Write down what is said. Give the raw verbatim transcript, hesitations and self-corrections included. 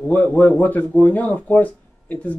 What, what is going on? Of course, it is.